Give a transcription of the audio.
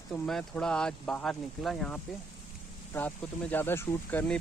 तो मैं थोड़ा आज बाहर निकला यहाँ पे, रात को तो मैं ज़्यादा शूट कर नहीं।